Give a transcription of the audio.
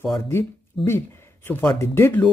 for the beam. So for the dead load,